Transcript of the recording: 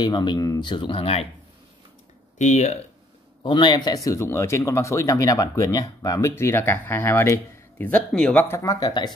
Mà mình sử dụng hàng ngày. Thì hôm nay em sẽ sử dụng ở trên con vang số X5 Vina bản quyền nhé, và mic Riraka 223D. Thì rất nhiều bác thắc mắc là tại